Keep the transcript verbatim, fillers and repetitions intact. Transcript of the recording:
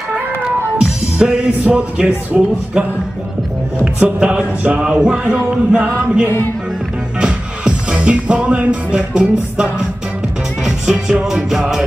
Te słodkie słówka, co tak działają na mnie, i ponętne usta przyciągają.